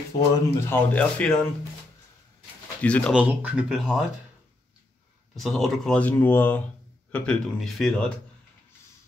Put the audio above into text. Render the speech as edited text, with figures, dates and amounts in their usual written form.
Worden mit H&R-Federn. Die sind aber so knüppelhart, dass das Auto quasi nur höppelt und nicht federt.